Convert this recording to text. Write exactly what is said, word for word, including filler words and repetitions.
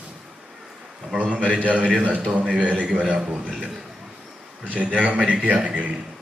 നമ്മളൊന്നും മരിച്ചാൽ വലിയ നഷ്ടമൊന്നും ഈ വേലയ്ക്ക് വരാൻ പോകുന്നില്ല. പക്ഷെ ഇദ്ദേഹം മരിക്കുകയാണെങ്കിൽ.